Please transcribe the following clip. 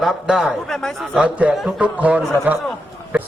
รับได้ เราแจกทุกๆคนนะครับ